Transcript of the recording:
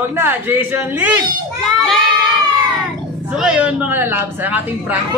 Huwag na, Jason Lee! So ngayon mga lalabs, ang ating prank.